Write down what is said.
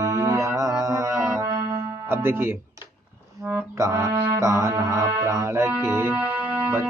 अब देखिए, कान्हा प्राण के।